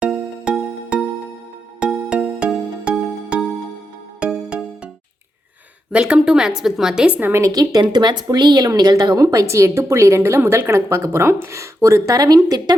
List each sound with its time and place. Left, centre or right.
0.0 s music: centre
5.9 s a woman's voice: centre
7.5 s speech: right
9.2 s a woman's voice: right